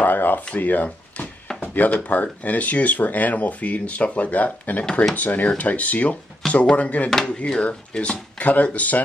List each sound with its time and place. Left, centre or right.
0.0 s speech: left